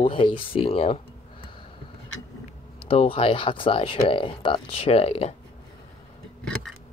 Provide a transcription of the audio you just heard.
氣扇咁，都係黑晒出嚟，突出嚟嘅。